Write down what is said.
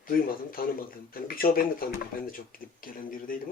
Duymadım, tanımadım. Yani birçoğu beni de tanımıyor. Ben de çok gidip gelen biri değilim.